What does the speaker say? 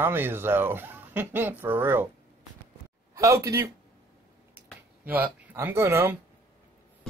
Brownies though. For real. How can you? You know what? I'm going home.